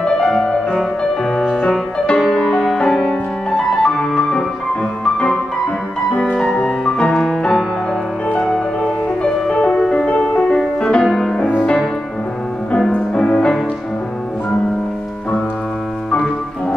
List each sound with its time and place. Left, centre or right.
0.0 s music: centre
8.8 s music: left
10.0 s music: left
11.1 s music: centre
13.1 s music: centre